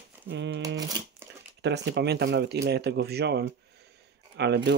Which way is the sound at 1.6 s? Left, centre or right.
Right.